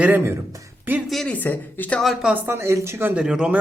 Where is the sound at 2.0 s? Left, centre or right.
Centre.